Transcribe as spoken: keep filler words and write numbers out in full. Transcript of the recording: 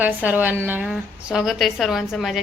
सर्वांना स्वागत आहे सर्वांचं माझ्या.